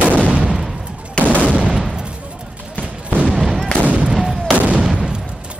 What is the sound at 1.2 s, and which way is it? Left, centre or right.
Gunshot, left.